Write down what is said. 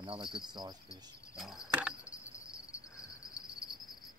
Another good sized fish.